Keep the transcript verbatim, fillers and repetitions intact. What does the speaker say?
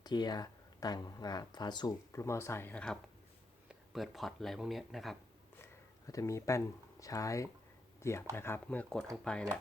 เจียแต่งฝาสูบรถมอเตอร์ไซค์นะครับ เปิด port อะไรพวกนี้นะครับ ก็จะมีแป้นใช้เหยียบนะครับ เมื่อกดลงไปเนี่ย